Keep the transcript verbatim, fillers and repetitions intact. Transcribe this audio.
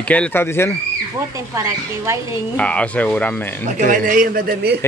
¿Qué le estás diciendo? Voten para que bailen. Ah, seguramente. Para que baile ahí en vez de mí.